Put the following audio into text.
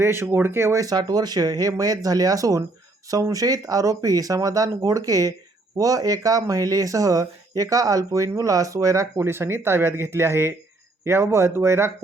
सुरेश घोडके वय 60 वर्ष हे मयत झाले असून संशयित आरोपी समाधान घोडके व एका महिलेसह एका अल्पवयीन मुलास वैराग पोलिसांनी ताब्यात घेतले आहे. याबाबत वैराग.